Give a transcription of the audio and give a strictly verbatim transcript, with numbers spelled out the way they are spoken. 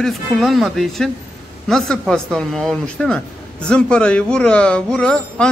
Priz kullanmadığı için nasıl paslanma olmuş değil mi? Zımparayı vura vura.